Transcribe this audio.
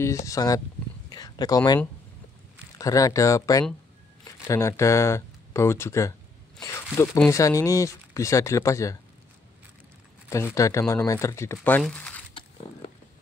Sangat rekomen karena ada pen dan ada baut juga. Untuk pengisian ini bisa dilepas ya. Dan sudah ada manometer di depan.